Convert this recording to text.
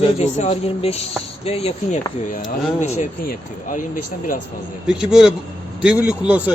Neredeyse R25'e yakın yakıyor yani. R25'e yakın yakıyor. R25'ten biraz fazla yakıyor. Peki böyle devirli kullansa.